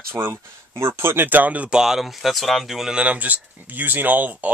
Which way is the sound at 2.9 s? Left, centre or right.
Right.